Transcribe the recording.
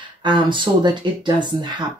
so that it doesn't happen.